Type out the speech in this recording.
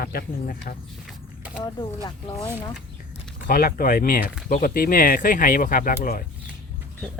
แป๊บนึงนะครับ ก็ดูหลักร้อยเนาะ ขอหลักร้อยแม่ ปกติแม่เคยให้บ่ครับหลักร้อย